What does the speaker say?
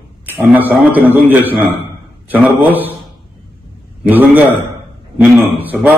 అన్న సామెత నిజం చేసిన చంద్రబోస్, నిజంగా నిన్ను.